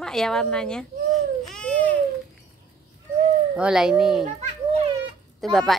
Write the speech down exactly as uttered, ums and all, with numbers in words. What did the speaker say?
Ya warnanya. Oh lah ini. Itu bapak.